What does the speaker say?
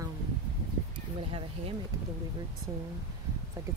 I'm going to have a hammock delivered soon so I could